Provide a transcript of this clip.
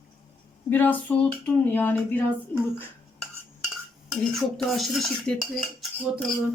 Biraz soğuttum, yani biraz ılık. Yani çok da aşırı şiddetli çikolatalı.